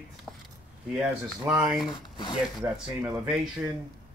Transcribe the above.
He has his line to get to that same elevation.